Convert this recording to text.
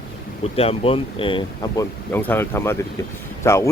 그때 한번 영상을 담아 드릴게요. 자,